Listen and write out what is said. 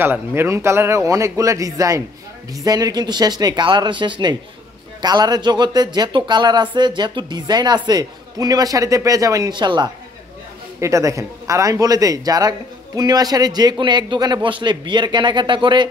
Colour, maroon কালারের অনেকগুলো design, ডিজাইনের কিন্তু শেষ নেই, কালারের শেষ নেই। কালারের জগতে যত কালার আছে, যত ডিজাইন আছে পূর্ণিমা শাড়িতে পেয়ে যাবেন ইনশাল্লাহ। এটা দেখেন। আর আমি বলে দেই, যারা পূর্ণিমা শাড়ি যে কোনো এক দোকানে বসলে বিয়ের কেনাকাটা করে।